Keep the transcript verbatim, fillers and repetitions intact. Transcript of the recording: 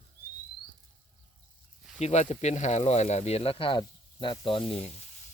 คิดว่าจะเป็นห้าร้อยล่ะเบียดราคาณตอนนี้